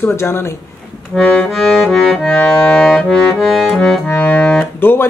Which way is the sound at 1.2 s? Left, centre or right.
Centre.